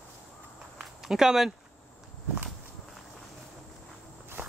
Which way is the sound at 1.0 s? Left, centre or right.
Centre.